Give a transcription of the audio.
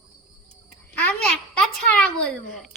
আমি একটা ছড়া বলবো।